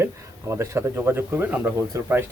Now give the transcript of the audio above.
আমাদের সাথে যোগাযোগ করবেন, আমরা হোলসেল প্রাইস।